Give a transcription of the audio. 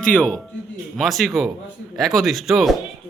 তৃতীয় মাসিক একদিষ্ট।